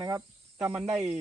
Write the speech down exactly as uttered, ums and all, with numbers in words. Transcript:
นะครับ ถ้ามันได้